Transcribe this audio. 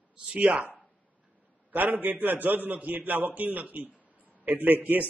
CR. કારણ કે એટલા જજ નથી, એટલા વકીલ નથી, એટલે કેસ.